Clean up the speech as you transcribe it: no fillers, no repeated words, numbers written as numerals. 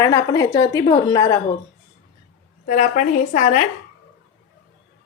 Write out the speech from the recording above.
आपण ह्याच्यावरती भरणार आहोत. तर आपण हे सारण.